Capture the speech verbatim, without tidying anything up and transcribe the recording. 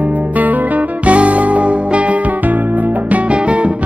(no speech)